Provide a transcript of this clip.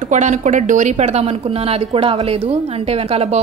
కట్టుకోవడానికి కూడా డోరీ పెడదాం అనుకున్నాను, అది కూడా అవ్వలేదు. అంటే వెనకాల.